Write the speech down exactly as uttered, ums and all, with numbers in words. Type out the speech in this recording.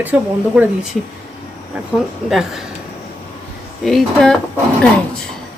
সব বন্ধ করে দিয়েছি। এখন দেখ, এইটা। এই।